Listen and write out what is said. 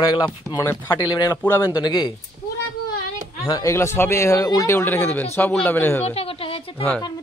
এগুলা মানে ফাটিয়ে নেবেন, এগুলা পুরাবেন তো নাকি? হ্যাঁ, এগুলা সবই এভাবে উল্টে উল্টে রেখে দিবেন, সব উল্টাবেন এভাবে। হ্যাঁ।